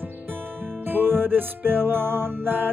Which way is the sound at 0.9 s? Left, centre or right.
Right.